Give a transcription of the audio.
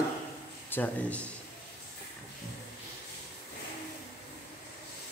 Jaiz.